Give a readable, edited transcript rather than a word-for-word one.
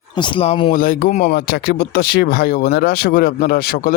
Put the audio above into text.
আসসালামু আলাইকুম আমার চাকরি প্রত্যাশী ভাই ও বোনেরা, আশা করি আপনারা সকলে।